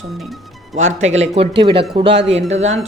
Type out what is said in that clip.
சொன்னேன். வார்த்தைகளை கொட்டிவிடக்கூடாது என்றுதான்.